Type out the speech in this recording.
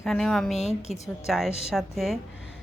এখানেও আমি কিছু চায়ের সাথে।